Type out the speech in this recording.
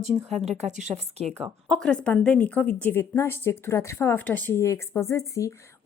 Henryka Ciszewskiego. Okres pandemii COVID-19, która trwała w czasie jej ekspozycji,